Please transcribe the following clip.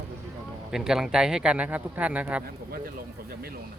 เป็นกำลังใจให้กันนะครับ ทุกท่านนะครับ ผมว่าจะลงผมยังไม่ลงนะ